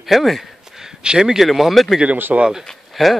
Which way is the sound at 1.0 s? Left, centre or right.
Centre.